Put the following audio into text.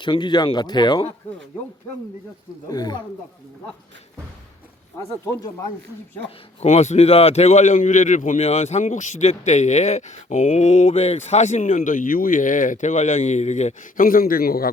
경기장 같아요. 파크 용평 리조트 너무 아름답습니다. 와서 돈 좀 많이 쓰십시오. 고맙습니다. 대관령 유래를 보면 삼국시대 때에 540년도 이후에 대관령이 이렇게 형성된 것.